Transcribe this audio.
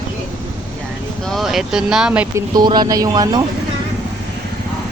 Yan. So, eto na, may pintura na yung ano.